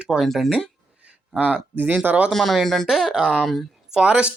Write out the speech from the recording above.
Point అండి. దీని తర్వాత మనం ఏంటంటే ఫారెస్ట్.